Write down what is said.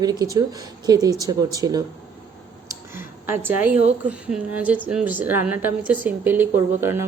কিছু খেতে ইচ্ছে করছিল। আর যাই হোক, যে রান্নাটা আমি তো সিম্পলই করবো, কারণ।